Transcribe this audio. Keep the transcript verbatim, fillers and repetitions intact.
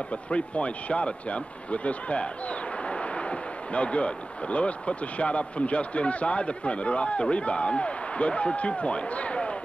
Up a three-point shot attempt with this pass. No good. But Lewis puts a shot up from just inside the perimeter off the rebound. Good for two points.